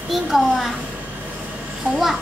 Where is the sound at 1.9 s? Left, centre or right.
Right.